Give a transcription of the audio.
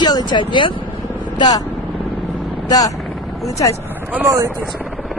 Летять, нет? Да. Да. Летять. Воно летить.